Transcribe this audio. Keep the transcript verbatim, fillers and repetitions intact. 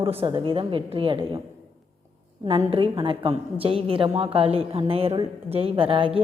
நூறு சதவீதம் வெற்றி அடையும். நன்றி, வணக்கம். ஜெய் வீரமாகாளி அன்னையருள், ஜெய் வராகி.